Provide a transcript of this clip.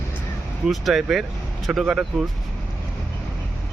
ক্রুশ টাইপের, ছোটোখাটো ক্রুশ।